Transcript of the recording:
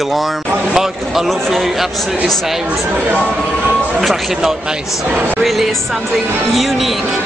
Alarm. Mike, I love you, absolutely sound. Cracking night, mate. Really is something unique.